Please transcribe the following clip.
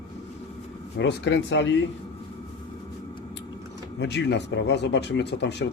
Rozkręcali. No dziwna sprawa. Zobaczymy, co tam w środku.